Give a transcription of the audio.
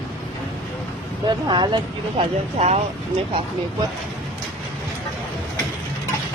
เดินหาอะไรกินค่ะเช้าๆนี่ค่ะมีกล้วย